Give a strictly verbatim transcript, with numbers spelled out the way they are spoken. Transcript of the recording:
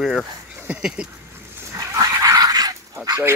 Here. I'd say.